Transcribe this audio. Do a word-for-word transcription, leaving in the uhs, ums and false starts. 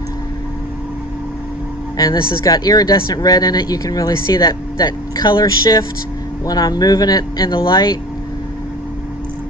And this has got iridescent red in it. You can really see that, that color shift when I'm moving it in the light.